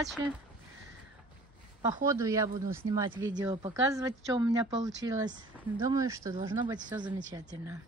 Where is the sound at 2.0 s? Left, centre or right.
Centre.